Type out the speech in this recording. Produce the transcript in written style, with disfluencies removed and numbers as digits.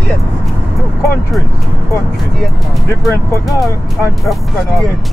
States. No, countries. Countries. State, man. Different, no, African. State.